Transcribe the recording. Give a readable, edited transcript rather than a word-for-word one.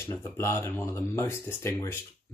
Of the blood and one of the most distinguished.